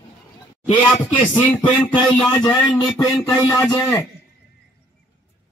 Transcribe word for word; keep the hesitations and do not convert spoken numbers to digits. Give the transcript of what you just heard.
ये आपके scene pen का इलाज है, नी पेन का इलाज है।